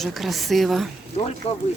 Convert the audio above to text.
Дуже красива. Только вы.